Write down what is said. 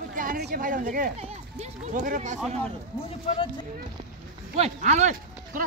त्यहाँनिर के फाइदा हुन्छ के? रोकेर पास गर्नुपर्छ। ओइ हाल ओइ।